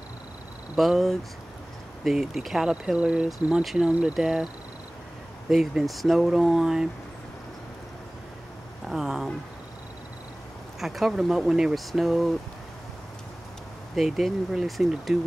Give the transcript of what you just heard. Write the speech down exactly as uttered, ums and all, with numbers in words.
Bugs, the, the caterpillars munching them to death. They've been snowed on. Um, I covered them up when they were snowed. They didn't really seem to do